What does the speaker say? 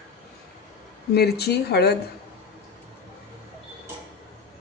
मिरची, हळद.